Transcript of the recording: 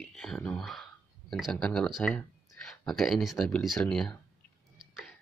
kencangkan. Kalau saya pakai ini stabilizer ini ya.